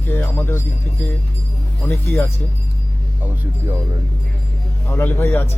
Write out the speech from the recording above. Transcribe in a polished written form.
আমাদের দিক থেকে অনেকেই আছে, আওলালি ভাই আছে।